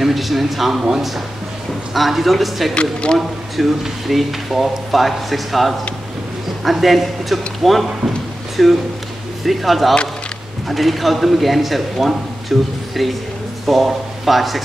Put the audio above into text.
A magician in town once, and he done this trick with 1, 2, 3, 4, 5, 6 cards. And then he took 1, 2, 3 cards out, and then he counted them again. He said 1, 2, 3, 4, 5, 6.